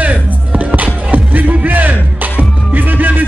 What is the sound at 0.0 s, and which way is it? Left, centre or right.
Music, right.